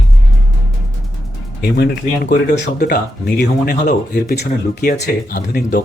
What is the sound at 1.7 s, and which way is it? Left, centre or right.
Speech, left.